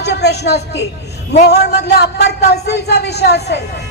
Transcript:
प्रश्न असतील, मोहोळ मधल्या अप्पर तहसीलचा विषय असेल.